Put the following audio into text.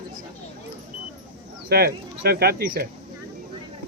Sir, sir, Karthik sir.